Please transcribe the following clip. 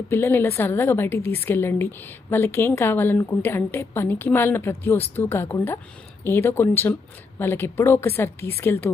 పిల్లల్ని ఇలా సరదాగా బయటికి తీసుకెళ్ళండి. వాళ్ళకి ఏం కావాలనుకుంటే, అంటే పనికి మాలిన ప్రతి వస్తువు కాకుండా ఏదో కొంచెం వాళ్ళకి ఎప్పుడో ఒకసారి తీసుకెళ్తూ.